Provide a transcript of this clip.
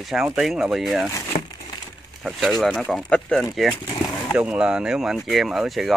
6 tiếng là vì thật sự là nó còn ít đó anh chị em. Nói chung là nếu mà anh chị em ở Sài Gòn.